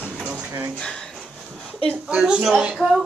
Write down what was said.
Okay. There's no Echo?